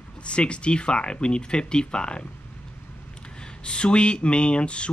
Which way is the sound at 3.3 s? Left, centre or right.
Left.